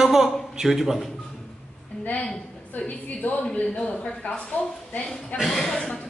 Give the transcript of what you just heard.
하고 저주받는 거예요. And then, so if you don't really know the correct gospel, then you have no choice but to